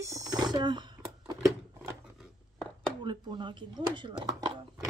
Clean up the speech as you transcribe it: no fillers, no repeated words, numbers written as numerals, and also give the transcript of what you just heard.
Missä huulipunaakin voisi laittaa.